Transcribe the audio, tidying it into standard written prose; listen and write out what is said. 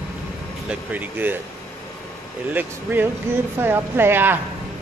Look pretty good. It looks real good for a player.